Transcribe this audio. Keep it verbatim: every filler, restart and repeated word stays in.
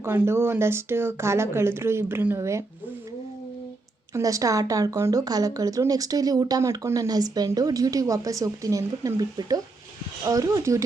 ಕೊಂಡು ಒಂದಷ್ಟು ಕಾಲ ಕಳೆದ್ರು ಇಬ್ರೂ, ಒಂದಷ್ಟು ಆಟ ಆಡಿಕೊಂಡು ಕಾಲ ಕಳೆದ್ರು. ನೆಕ್ಸ್ಟು ಇಲ್ಲಿ ಊಟ ಮಾಡ್ಕೊಂಡು ನನ್ನ ಹಸ್ಬೆಂಡು ಡ್ಯೂಟಿಗೆ ವಾಪಸ್ ಹೋಗ್ತೀನಿ ಅಂದ್ಬಿಟ್ಟು ನಮ್ಮ ಬಿಟ್ಬಿಟ್ಟು ಅವರು ಡ್ಯೂಟಿ.